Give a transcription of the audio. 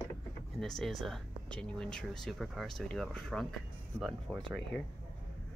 And this is a genuine true supercar, so we do have a frunk. The button for it's right here.